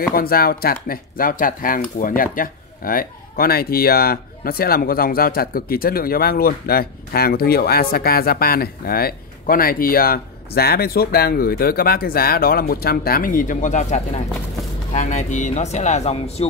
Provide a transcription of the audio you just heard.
Cái con dao chặt này, dao chặt hàng của Nhật nhá. Đấy, con này thì nó sẽ là một con dòng dao chặt cực kỳ chất lượng cho bác luôn. Đây, hàng của thương hiệu Asaka Japan này. Đấy, con này thì giá bên shop đang gửi tới các bác cái giá đó là 180.000 cho một con dao chặt như này. Hàng này thì nó sẽ là dòng siêu.